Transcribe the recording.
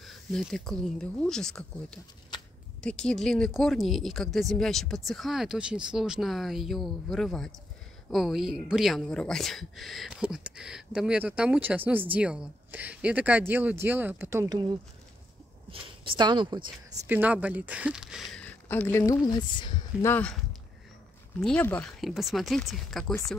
На этой клумбе ужас какой-то. Такие длинные корни, и когда земля еще подсыхает, очень сложно ее вырывать. О, и бурьян вырывать. Вот. Да я тут намучилась, но сделала. Я такая делаю, делаю, а потом думаю, встану хоть, спина болит. Оглянулась на небо и посмотрите, какой сегодня.